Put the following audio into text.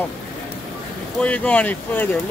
Before you go any further,